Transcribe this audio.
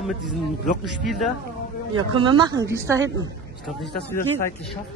Mit diesem Glockenspiel da? Ja, können wir machen. Die ist da hinten. Ich glaube nicht, dass wir das zeitlich schaffen.